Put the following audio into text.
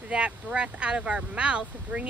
that breath out of our mouth, bringing